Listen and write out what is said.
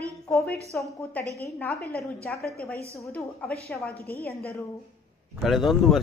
Covid ಸೋಂಕು ತಡೆಗೆ ನಾವೆಲ್ಲರೂ ಜಾಗ್ರತೆ ವಹಿಸುವುದು ಅವಶ್ಯವಾಗಿದೆ ಎಂದರು. ಕಳೆದೊಂದು ವರ್ಷ.